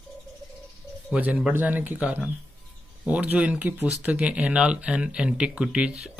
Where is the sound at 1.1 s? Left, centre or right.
Centre.